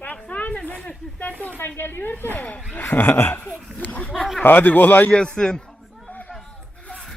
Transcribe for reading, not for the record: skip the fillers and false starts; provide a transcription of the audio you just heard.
Baksana Mehmet, sizler de oradan geliyor da. Hadi kolay gelsin.